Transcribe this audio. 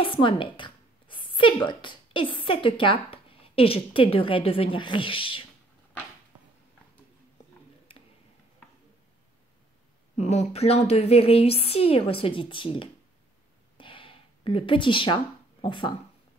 Laisse-moi mettre ces bottes et cette cape et je t'aiderai à devenir riche. Mon plan devait réussir, se dit-il. Le petit chat, enfin,